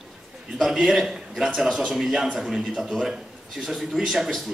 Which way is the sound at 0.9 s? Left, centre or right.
Centre.